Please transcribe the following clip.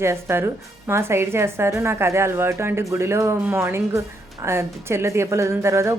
చేస్తారు. మా సైడ్ చేస్తారు, నాకు అదే అలవాటు. అంటే గుడిలో మార్నింగ్ చెల్ల దీపాలు వదిలిన తర్వాత.